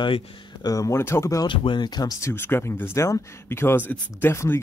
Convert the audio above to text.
I want to talk about when it comes to scraping this down, because it's definitely